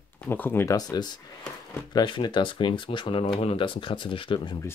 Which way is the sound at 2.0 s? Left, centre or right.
Left.